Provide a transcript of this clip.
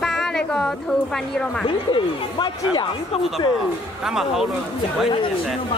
把那个头发理了嘛？没得，买几样东西。干嘛好了，几块钱噻。